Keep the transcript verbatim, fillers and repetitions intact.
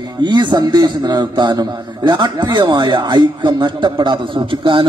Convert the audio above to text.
ഈ സന്ദേശം നിലനിർത്താനും രാഷ്ട്രീയമായ ഐക്യം നഷ്ടപ്പെടാതെ സൂക്ഷിക്കാനും.